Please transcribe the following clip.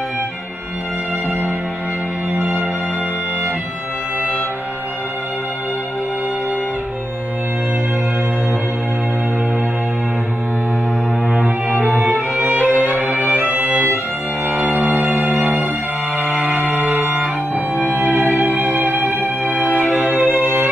(no speech)